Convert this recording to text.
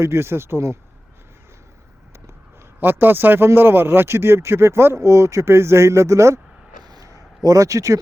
Gidiyor ses tonu. Hatta sayfamda da var. Raki diye bir köpek var. O köpeği zehirlediler. O Raki köpeği.